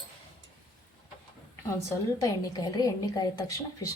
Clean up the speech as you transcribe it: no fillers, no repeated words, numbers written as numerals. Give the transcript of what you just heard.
ಒಂದು ಸ್ವಲ್ಪ ಎಣ್ಣೆ ಕಾಯಿಲ್ರಿ. ಎಣ್ಣೆ ಕಾಯಿದ ತಕ್ಷಣ ಫಿಶ್.